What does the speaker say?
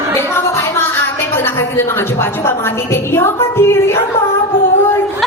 Yung mga babae, mga ate, pag nakakita ng mga chupa-chupa, mga titi, yak, kadiri, ang baboy.